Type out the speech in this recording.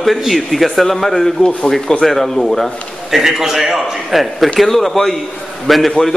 Per dirti Castellammare del Golfo che cos'era allora. E che cos'è oggi? Perché allora poi venne fuori.